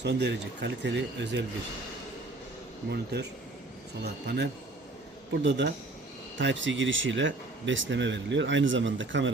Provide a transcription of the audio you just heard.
Son derece kaliteli, özel bir monitör, solar panel. Burada da Type-C girişiyle besleme veriliyor. Aynı zamanda kamera.